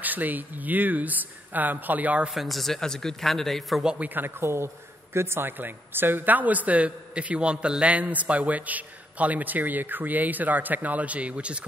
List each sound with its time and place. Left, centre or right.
0.0 s a man's voice: right
2.3 s a man's voice: centre
4.0 s a woman's voice: right